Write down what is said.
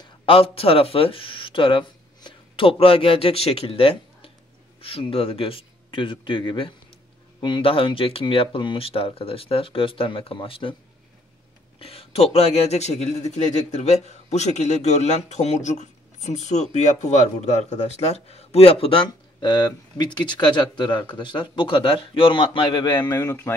Alt tarafı, şu taraf toprağa gelecek şekilde, şunda da gözüktüğü gibi. Bunun daha önce ekim yapılmıştı arkadaşlar. Göstermek amaçlı. Toprağa gelecek şekilde dikilecektir ve bu şekilde görülen tomurcuksumsu bir yapı var burada arkadaşlar. Bu yapıdan bitki çıkacaktır arkadaşlar. Bu kadar. Yorum atmayı ve beğenmeyi unutmayın.